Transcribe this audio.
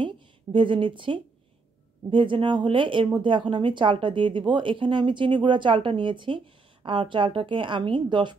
ভেজে নিচ্ছি। ভেজে নেওয়া হলে এর মধ্যে এখন আমি চালটা দিয়ে দিব। এখানে আমি চিনি গুঁড়া চালটা নিয়েছি, আর চালটাকে আমি 10